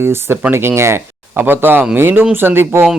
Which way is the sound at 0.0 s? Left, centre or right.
Right.